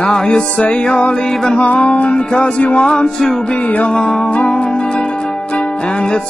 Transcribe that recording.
Now you say you're leaving home 'cause you want to be alone. And it's